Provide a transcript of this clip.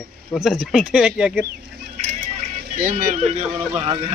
उनसे जानते हैं कि आखिर ये मेरे वीडियो।